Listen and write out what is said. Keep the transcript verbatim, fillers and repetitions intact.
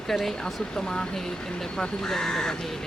கரை அசுத்தமாக இருக்கின்ற பகுதிகள் என்ற வகையிலே.